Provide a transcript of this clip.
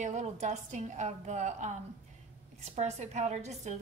A little dusting of the espresso powder, just a